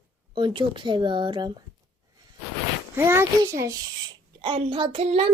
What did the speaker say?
Onu çok seviyorum. Hani arkadaşlar hatırlamıyorum.